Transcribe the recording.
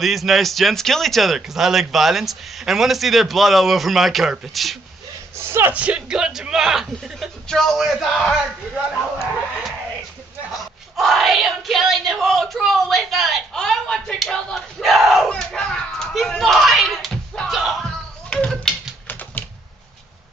These nice gents kill each other, because I like violence and want to see their blood all over my carpet. Such a good man! Troll wizard! Run away! I am killing the whole troll wizard! I want to kill them! No! He's mine!